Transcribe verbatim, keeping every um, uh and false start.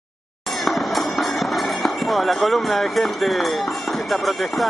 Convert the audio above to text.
Bueno, la columna de gente que está protestando.